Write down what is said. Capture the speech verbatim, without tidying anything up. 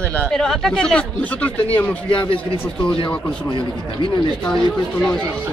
Pero acá que nosotros, nosotros teníamos llaves, grifos, todo de agua con su mayoliquita. Vino el Estado y dijo esto no es.